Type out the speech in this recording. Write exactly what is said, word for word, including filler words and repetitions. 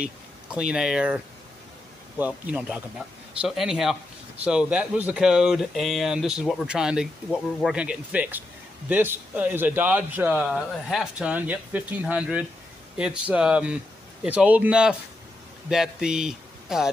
Clean air. Well, you know what I'm talking about. So anyhow, so that was the code, and this is what we're trying to, what we're working on getting fixed. This uh, is a Dodge uh, half ton. Yep, fifteen hundred. It's um, it's old enough that the uh,